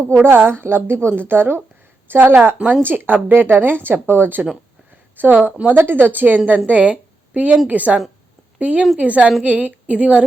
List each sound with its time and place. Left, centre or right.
0.0 s a woman's voice: right
5.1 s speech: right
5.7 s a woman's voice: right
6.9 s a sound: right
7.7 s a woman's voice: right